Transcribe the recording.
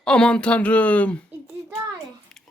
Aman tanrım. İki tane.